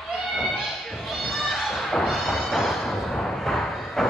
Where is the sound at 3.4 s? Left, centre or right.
Centre.